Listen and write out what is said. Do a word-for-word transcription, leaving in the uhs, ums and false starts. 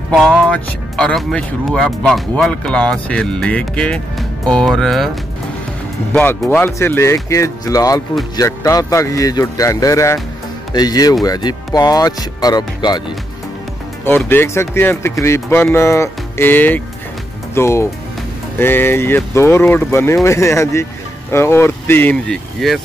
पाँच अरब में शुरू है भागोवाल कलां से लेके और भागोवाल से लेके जलालपुर जट्टा तक ये जो टेंडर है ये हुआ है जी पाँच अरब का जी। और देख सकते हैं तकरीबन एक दो ये दो रोड बने हुए हैं जी और तीन जी ये।